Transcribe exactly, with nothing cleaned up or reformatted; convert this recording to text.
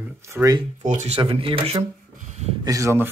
Three forty-seven Evesham. This is on the